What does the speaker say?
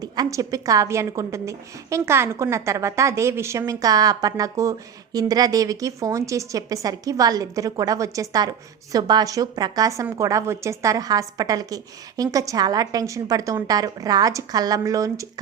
అని చెప్పి కావ్య అనుకుంటుంది. ఇంకా అనుకున్న తర్వాత అదే విషయం ఇంకా అపర్ణకు ఇందిరాదేవికి ఫోన్ చేసి చెప్పేసరికి వాళ్ళిద్దరూ కూడా వచ్చేస్తారు. సుభాష్, ప్రకాశం కూడా వచ్చేస్తారు హాస్పిటల్కి. ఇంకా చాలా టెన్షన్ పడుతూ ఉంటారు. రాజ్ కళ్ళంలోంచి.